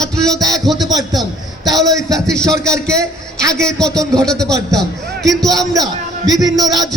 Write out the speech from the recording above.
ছাত্র জনতা এক হতে পারতাম, তাহলে ওই ফ্যাসিস্ট সরকারকে আগেই পতন ঘটাতে পারতাম। কিন্তু আমরা বিভিন্ন।